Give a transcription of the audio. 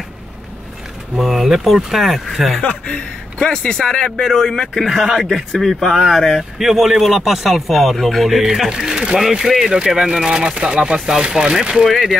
Ma le polpette. Questi sarebbero i McNuggets, mi pare. Io volevo la pasta al forno, volevo. Ma non credo che vendano la pasta al forno. E poi vedi,